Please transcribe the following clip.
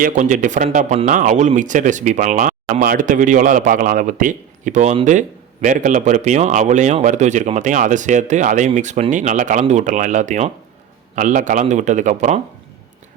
கொஞ்சம் டிஃப்ரெண்ட்டாக பண்ணால் அவல் மிக்சர் ரெசிபி பண்ணலாம். நம்ம அடுத்த வீடியோவில் அதை பார்க்கலாம் அதை பற்றி. இப்போ வந்து வேர்க்கடலை பருப்பையும் அவளையும் வறுத்து வச்சுருக்கோம் பார்த்தீங்க, அதை சேர்த்து அதையும் மிக்ஸ் பண்ணி நல்லா கலந்து விட்டுறலாம். எல்லாத்தையும் நல்லா கலந்து விட்டதுக்கப்புறம்.